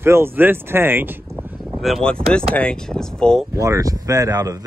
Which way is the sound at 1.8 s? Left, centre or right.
Centre.